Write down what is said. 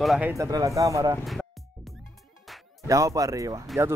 Toda la gente atrás de la cámara. Ya vamos para arriba. Ya tú.